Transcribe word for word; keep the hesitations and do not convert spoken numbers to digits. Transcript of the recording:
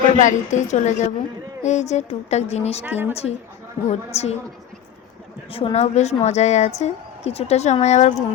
বাড়িতেই চলে যাব। এই যে টুকটাক জিনিস কিনছি, ঘুরছি, সোনাও বেশ মজায় আছে। কিছুটা সময় আবার ঘুম।